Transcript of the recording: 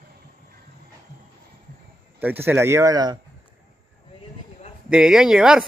Ahorita se la lleva la... Deberían llevarse.